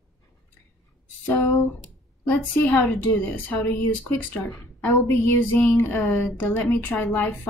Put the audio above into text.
So let's see how to do this, how to use Quick Start. I will be using the Let Me Try Live.